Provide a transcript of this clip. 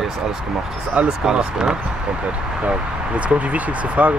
Ist alles gemacht. Ist alles gemacht, alles gemacht, ne? Komplett. Ja. Jetzt kommt die wichtigste Frage.